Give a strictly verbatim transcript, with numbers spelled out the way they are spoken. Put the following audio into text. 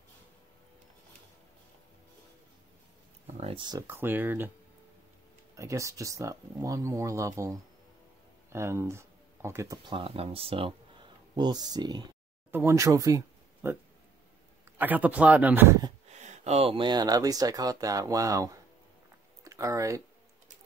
Alright, so cleared. I guess just that one more level, and I'll get the platinum, so we'll see. The one trophy. Let I got the platinum. Oh man, at least I caught that. Wow. Alright.